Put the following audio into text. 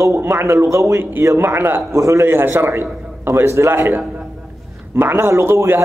Macna luqawi iyo macna wuxuu leeyahay sharci ama isdilaaxi ah. Macnaha luqawiga.